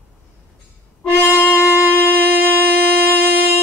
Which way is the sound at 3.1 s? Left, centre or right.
Right.